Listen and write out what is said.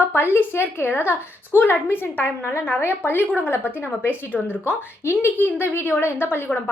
பள்ளி சேர்க்கை, அதாவது ஸ்கூல் அட்மிஷன் டைம்னால நிறைய பள்ளிக்கூடங்களை பற்றி நம்ம பேசிட்டு வந்திருக்கோம். இன்னைக்கு இந்த வீடியோவில் எந்த பள்ளிக்கூடம்?